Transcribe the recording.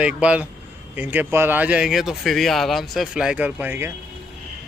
एक बार इनके पर आ जाएंगे तो फिर ये आराम से फ्लाई कर पाएंगे।